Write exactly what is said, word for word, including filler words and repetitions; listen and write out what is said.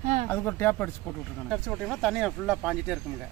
அதுக்கு ஒரு டேப் அடிச்சு போட்டு விட்ருக்காங்க. அடிச்சு விட்டீங்கன்னா தண்ணி ஃபுல்லாக பாஞ்சிட்டே இருக்குங்க.